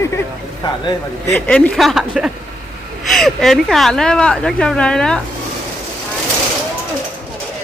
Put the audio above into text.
ขาดเลยบัดนี้ เอ็นขาดเลย เอ็นขาดเลยว่าจักจำไรแล้ว